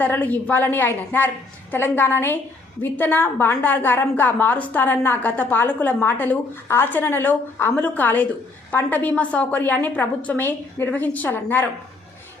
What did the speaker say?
ధరలు ఇవ్వాలని ఆయన అన్నారు. తెలంగాణనే విత్తన భాండాగారంగా మారుస్తానన్న గత పాలకుల మాటలు ఆచరణలో అమలు కాలేదు. పంట బీమా సౌకర్యాన్ని ప్రభుత్వమే నిర్వహించాలన్నారు.